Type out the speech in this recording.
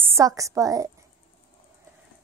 Sucks butt.